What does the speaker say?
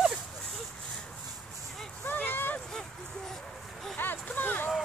Come on, Abs. Abs, come on.